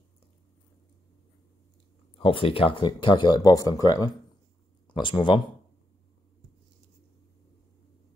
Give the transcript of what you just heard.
Hopefully you calculate both of them correctly. Let's move on.